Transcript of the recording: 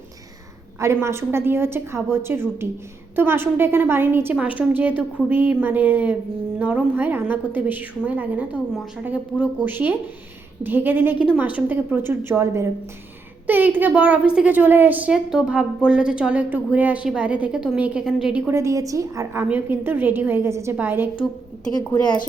আর এই মাশরুমটা দিয়ে হচ্ছে খাবো হচ্ছে রুটি। তো মাশরুমটা এখানে বানিয়ে নিয়েছি। মাশরুম যেহেতু খুবই মানে নরম হয়, রান্না করতে বেশি সময় লাগে না। তো মশলাটাকে পুরো কষিয়ে ঢেকে দিলে কিন্তু মাশরুম থেকে প্রচুর জল বেরোয়। তো এদিক থেকে বর অফিস থেকে চলে এসছে, তো বললো যে চলো একটু ঘুরে আসি বাইরে থেকে। তো মেয়েকে এখানে রেডি করে দিয়েছি, আর আমিও কিন্তু রেডি হয়ে গেছি যে বাইরে একটু থেকে ঘুরে আসি।